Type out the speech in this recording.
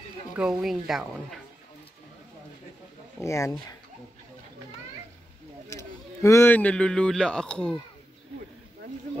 Going down. Ayan. Ay, nalulula ako.